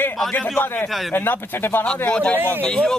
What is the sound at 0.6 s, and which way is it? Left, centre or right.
Speech, left.